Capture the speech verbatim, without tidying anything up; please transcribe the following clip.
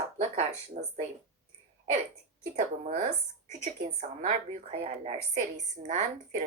Kitapla karşınızdayım. Evet, kitabımız Küçük İnsanlar Büyük Hayaller serisinden.